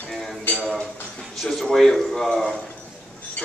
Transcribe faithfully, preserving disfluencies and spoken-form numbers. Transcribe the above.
And uh, it's just a way of uh,